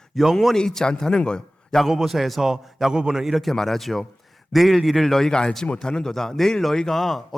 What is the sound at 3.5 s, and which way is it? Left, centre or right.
A man's voice, centre.